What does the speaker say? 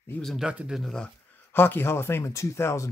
He was inducted into the Hockey Hall of Fame in 2000.